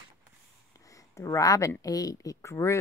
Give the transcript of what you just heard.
The robin ate. It grew.